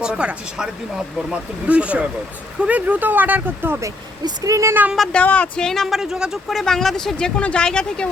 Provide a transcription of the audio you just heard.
করা। 3.5 হাত বড়, মাত্র 200 টাকা গজ। খুবই দ্রুত অর্ডার করতে হবে। স্ক্রিনে নাম্বার দেওয়া আছে, এই নাম্বারে যোগাযোগ করে বাংলাদেশের যে কোনো জায়গা থেকে।